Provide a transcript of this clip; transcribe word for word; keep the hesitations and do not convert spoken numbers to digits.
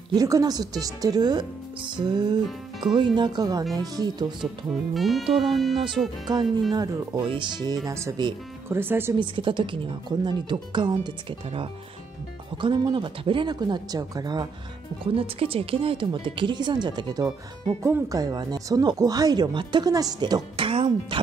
イルカナスって知ってる？すっごい中がね、火通すとトロントロンの食感になる美味しいナスビ。これ最初見つけた時にはこんなにドッカーンってつけたら他のものが食べれなくなっちゃうから、もうこんなつけちゃいけないと思って切り刻んじゃったけど、もう今回はね、そのご配慮全くなしでドッカーン食